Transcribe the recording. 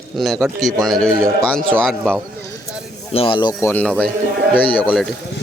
ને કટકી પણ જોઈ લો, 508 ભાવ નવા લોકોનો ભાઈ. જોઈ લો ક્વોલિટી.